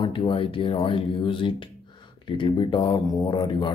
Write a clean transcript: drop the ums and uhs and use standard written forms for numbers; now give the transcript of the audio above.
You oil, use it little bit or more, or you.